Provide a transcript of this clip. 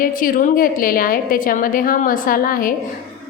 चिरून घेतलेले आहेत, त्याच्यामध्ये हा मसाला आहे.